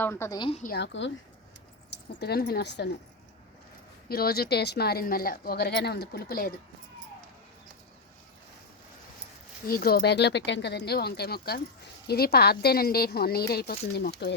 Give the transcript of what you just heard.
ఉంటుంది ఈ ఆకు, ముత్తగానే తినేస్తాను. ఈరోజు టేస్ట్ మారింది, మళ్ళీ ఒకరిగానే ఉంది, పులుపు లేదు. ఈ గ్రో బ్యాగ్లో పెట్టాం కదండి వంకాయ మొక్క, ఇది పాతదేనండి, 1 ఇయర్ అయిపోతుంది మొక్క.